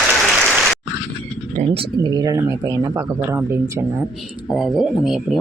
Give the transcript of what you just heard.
Friends, இந்த வீடியோவில் நம்ம இப்போ என்ன பார்க்க போகிறோம் அப்படின்னு சொன்னால், அதாவது நம்ம எப்படியும்.